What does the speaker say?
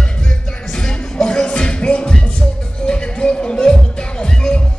Live Dynasty or Hill C Blue. I'm short the four and door for more without a flu.